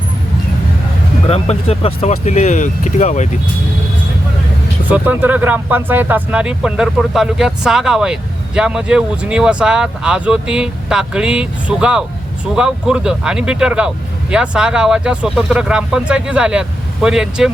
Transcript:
ग्रामपंचायतीचे प्रस्ताव असलेले किती गाव आहे ती? स्वतंत्र ग्रामपंचायत असणारी पंढरपूर तालुक्यात 6 गाव आहेत, ज्यामध्ये उजनी वसाहत, आजोती, टाकळी, सुगाव, सुगाव खुर्द आणि बिटरगाव या 6 गावाच्या स्वतंत्र ग्रामपंचायती झाल्यात. पण यांचे